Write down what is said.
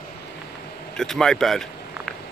It's my bed.